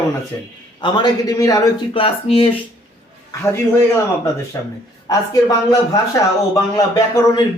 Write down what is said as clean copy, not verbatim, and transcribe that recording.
কেমন আছেন? আমার একাডেমির আরো একটি ক্লাস নিয়ে হাজির হয়ে গেলাম আপনাদের সামনে। আজকের বাংলা ভাষা ও বাংলা ব্যাকরণের।